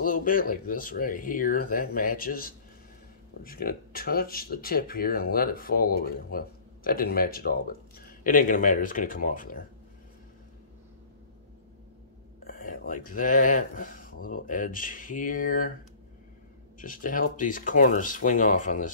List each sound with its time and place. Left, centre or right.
0.0 s speech: left
12.4 s speech: left
16.8 s speech: left